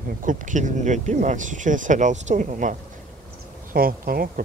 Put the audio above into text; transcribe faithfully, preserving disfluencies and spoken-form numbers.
Көп келдім деп айтпаймын, маған сәл алыстау, но маған сондықтан ғой көп.